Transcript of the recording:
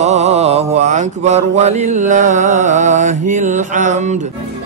Allahu Akbar walillahil hamd.